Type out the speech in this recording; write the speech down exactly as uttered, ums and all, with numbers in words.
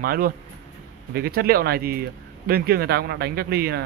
Mái luôn. Vì cái chất liệu này thì bên kia người ta cũng đã đánh vecni.